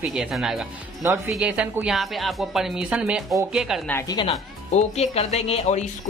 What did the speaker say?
Notification आएगा। Notification को यहाँ पे आपको परमिशन में ओके करना है, ठीक है ना। ओके कर देंगे और इसको।